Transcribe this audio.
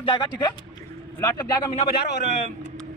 जाएगा, ठीक है, लास्ट तक जाएगा मीना बाजार। और।